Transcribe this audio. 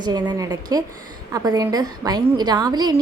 ചെയ്യുന്നതിനിടയ്ക്ക്. അപ്പോൾ അതുകൊണ്ട് രാവിലെ.